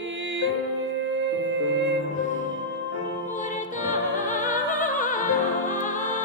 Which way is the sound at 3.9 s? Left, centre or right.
Left.